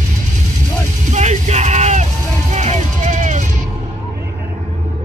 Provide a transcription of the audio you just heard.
Bacon!